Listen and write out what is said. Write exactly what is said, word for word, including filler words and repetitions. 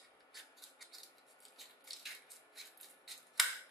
(no speech)